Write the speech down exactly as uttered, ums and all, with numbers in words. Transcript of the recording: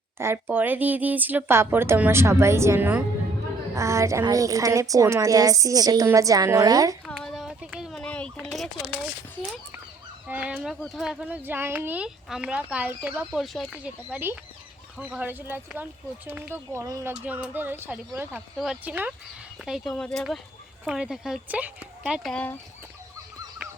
তারপরে দিয়ে দিয়েছিল পাঁপড়, তোমরা সবাই জানো। আর আমি এখানে পড়তে আসছি, সেটা তোমরা জানোই। খাওয়া দাওয়া থেকে মানে ওইখান থেকে চলে এসেছি। আমরা কোথাও এখনও যাইনি, আমরা কালকে বা পরশু হয়তো যেতে পারি। এখন ঘরে চলে যাচ্ছি, কারণ প্রচণ্ড গরম লাগছে আমাদের, ওই শাড়ি পরে থাকতে পারছি না। তাই তোমাদের আবার পরে দেখা হচ্ছে, টাটা।